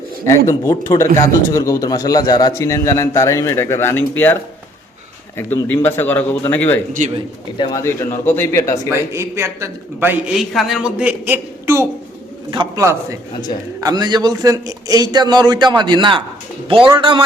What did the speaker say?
একদম বুট ঠোঁটের কাজল চোখের কবুতর মাশাআল্লাহ। যারা চিনেন জানেন তারাই নেবেন। এটা একটা রানিং পেয়ার, একদম ডিম বাচ্চা করা কবুতর নাকি ভাই? জি ভাই। এটা মাদি, এটা নর। কত এই পেয়ারটা আজকে ভাই? এই পেয়ারটা ভাই এইখানের মধ্যে একটু ঘাপলা আছে। আচ্ছা। আপনি যে বলছেন এইটা নর ওইটা মাদি, না বড়টা।